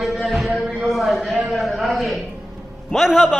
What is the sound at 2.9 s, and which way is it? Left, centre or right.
Speech, centre.